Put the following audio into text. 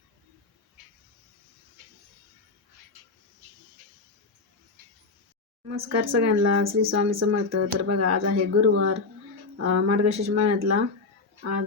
नमस्कार सगळ्यांना, श्री स्वामी समर्थ. तर बघा, आज आहे गुरुवार, मार्गशीर्ष महिन्यातला आज.